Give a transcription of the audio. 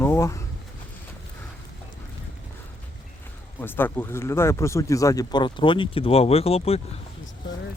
Нова. Ось так виглядає. Присутні ззаді парктроніки, два вихлопи.